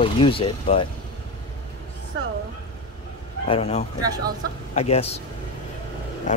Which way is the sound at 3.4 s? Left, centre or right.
Centre.